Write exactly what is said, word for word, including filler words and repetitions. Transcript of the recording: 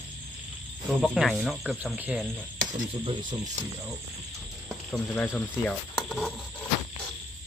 ตัวบักใหญ่เนาะเกือบสำแขนเลย สมสบายสมเสียว สมสบายสมเสี่ยว